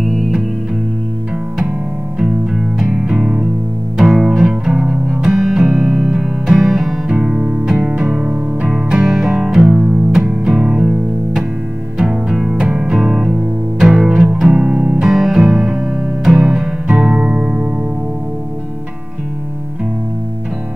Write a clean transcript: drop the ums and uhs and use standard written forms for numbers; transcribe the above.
(no speech)